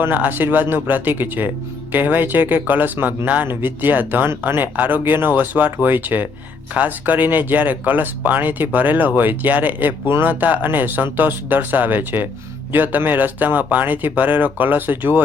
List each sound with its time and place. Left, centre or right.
0.0 s speech: right